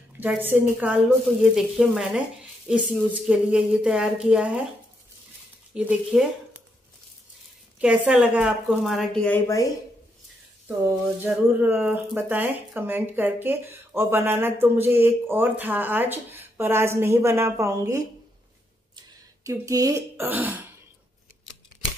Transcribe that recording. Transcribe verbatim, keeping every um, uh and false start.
झट से निकाल लो। तो ये देखिए मैंने इस यूज के लिए ये तैयार किया है। ये देखिए कैसा लगा आपको हमारा D I Y, तो ज़रूर बताएं कमेंट करके। और बनाना तो मुझे एक और था आज, पर आज नहीं बना पाऊंगी क्योंकि।